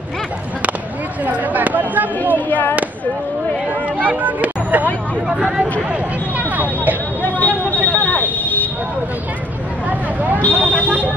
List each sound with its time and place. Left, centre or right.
1.2 s speech: right
2.3 s speech: left
4.2 s speech: right
5.3 s speech: centre
6.5 s a sound: right
7.3 s a sound: left
9.8 s vehicle: right